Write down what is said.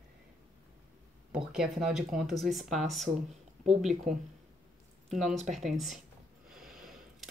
Porque, afinal de contas, o espaço público não nos pertence.